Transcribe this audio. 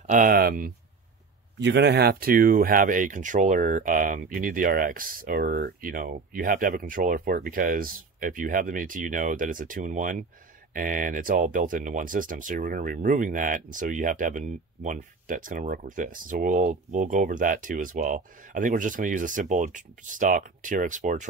You're going to have to have a controller. You need the RX, or, you know, you have to have a controller for it, because if you have the Mini T, you know that it's a 2-in-1 and it's all built into one system. So we're going to be removing that. And so you have to have one that's going to work with this. So we'll go over that too as well. I think we're just going to use a simple stock TRX4